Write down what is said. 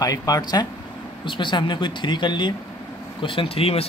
5 parts हैं, उसमें से हमने कोई 3 कर लिए। क्वेश्चन 3 में से।